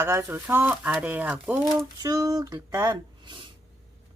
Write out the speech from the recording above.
막아줘서 아래하고 쭉 일단.